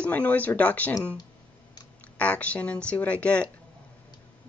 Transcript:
My noise reduction action and see what I get.